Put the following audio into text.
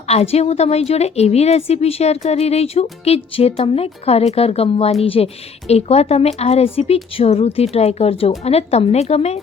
આજે હું તમારી જોડે એવી રેસીપી શેર કરી રહી છું કે જે તમને ખરેખર ગમવાની છે. એકવાર તમે આ રેસીપી જરૂરથી ટ્રાય કરજો અને તમને ગમે.